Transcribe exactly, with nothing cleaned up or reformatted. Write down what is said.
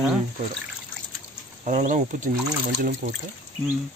போயிடும். அதனால தான் உப்பு தண்ணியும் மஞ்சளும் போட்டு. ம்.